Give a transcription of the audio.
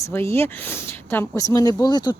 Своє. Там ось ми не були тут.